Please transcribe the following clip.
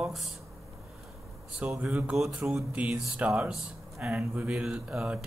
So we will go through these stars and we will